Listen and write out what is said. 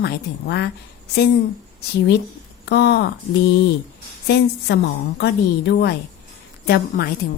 หมายถึงว่าเส้นชีวิตก็ดี เส้นสมองก็ดีด้วย จะหมายถึง